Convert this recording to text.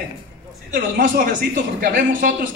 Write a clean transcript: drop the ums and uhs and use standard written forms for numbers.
De los más suavecitos, porque habemos otros.